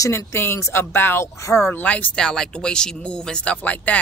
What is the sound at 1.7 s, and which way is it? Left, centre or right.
Speech, left.